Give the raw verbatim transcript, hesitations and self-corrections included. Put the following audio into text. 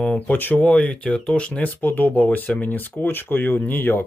почувають, тож не сподобалося мені з квочкою ніяк.